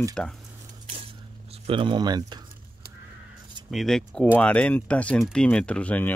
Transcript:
Espera un momento. Mide 40 centímetros, señor.